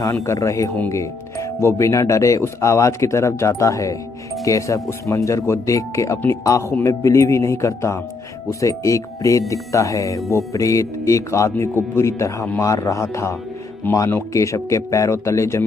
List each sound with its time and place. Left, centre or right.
0.0 s speech: left
13.9 s speech: left
14.3 s speech: left